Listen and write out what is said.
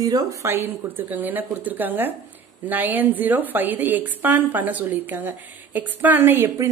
05 கொடுத்துருக்காங்க. என்ன கொடுத்துருக்காங்க? 905. இதை எக்ஸ்பேண்ட் பண்ண சொல்லியிருக்காங்க. எக்ஸ்பேண்ட் எப்படி?